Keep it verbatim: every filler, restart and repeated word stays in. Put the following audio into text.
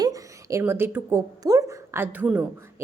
এর মধ্যে একটু কর্পূর আর ধুনো।